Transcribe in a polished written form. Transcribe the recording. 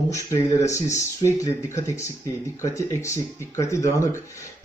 Olmuş bireylere siz sürekli dikkat eksikliği, dikkati eksik, dikkati dağınık,